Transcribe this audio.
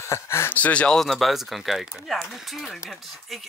Zodat je altijd naar buiten kan kijken. Ja, natuurlijk.